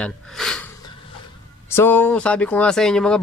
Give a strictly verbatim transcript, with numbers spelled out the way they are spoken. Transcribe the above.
Yan. So, sabi ko nga sa inyo mga